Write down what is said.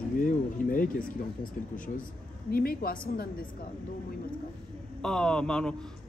Joué au remake, est-ce qu'il en pense quelque chose? リメイクは遊んだんですか？どう思いますか？ああ、まあ。